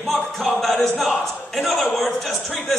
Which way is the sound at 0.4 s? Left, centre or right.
Centre.